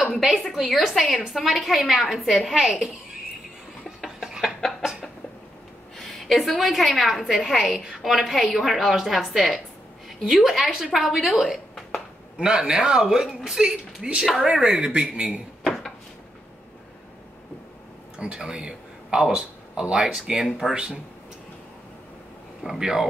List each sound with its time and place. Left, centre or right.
0.0 s a woman's voice: centre
2.5 s a man's voice: centre
5.9 s a woman's voice: centre
12.4 s a man's voice: centre
18.2 s a man's voice: centre
22.6 s speech: centre